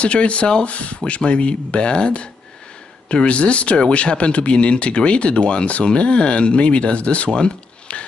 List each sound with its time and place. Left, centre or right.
0.0 s speech: left